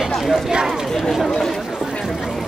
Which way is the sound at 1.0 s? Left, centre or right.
Centre.